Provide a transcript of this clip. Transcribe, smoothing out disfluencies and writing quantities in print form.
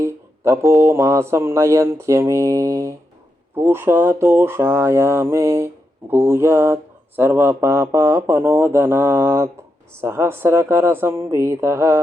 తపోమాసం నయంత్యమే. పూషాతోషాయ మే భూయాత్ సర్వపాపాపనోదనాత్. సహస్రకరసంవీతః.